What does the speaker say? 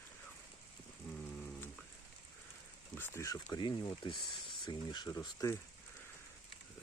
Бистріше вкорінюватись, сильніше рости.